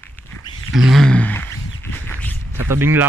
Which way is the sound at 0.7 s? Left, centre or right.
Centre.